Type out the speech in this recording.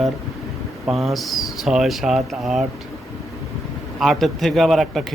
5, 6, 7, 8, 8-এর থেকে আবার একটা।